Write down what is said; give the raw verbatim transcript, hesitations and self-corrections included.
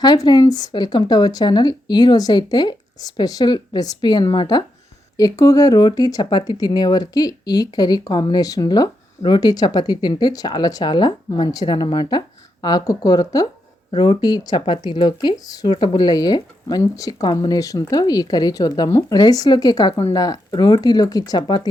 Hi friends, welcome to our channel. ఈరోజైతే special recipe అనమాట. ఎక్కువగా రోటీ చపాతీ తినేవారికి ఈ కర్రీ కాంబినేషన్లో రోటీ చపాతీ తింటే చాలా చాలా మంచిదన్నమాట. ఆకుకూరతో రోటీ చపాతీలోకి సూటబుల్ అయ్యే మంచి కాంబినేషన్తో ఈ కర్రీ చూద్దాము. రైస్లోకి కాకుండా రోటీలోకి చపాతీ.